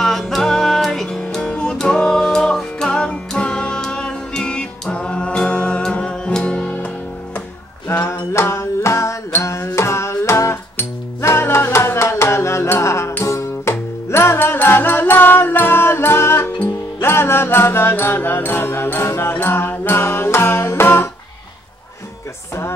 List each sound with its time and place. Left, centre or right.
0.0 s music: centre
8.1 s music: left